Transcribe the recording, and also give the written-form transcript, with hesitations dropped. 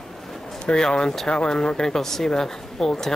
Here we are in Tallinn. We're gonna go see the old town.